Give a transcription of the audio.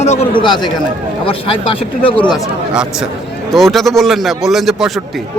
গরু ঢোকা আছে এখানে, আবার 60-62টা গরু আছে। আচ্ছা, তো ওটা তো বললেন না, বললেন যে 65।